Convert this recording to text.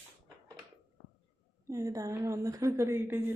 এই দাঁড়ানো অন্ধকার করে ইটে।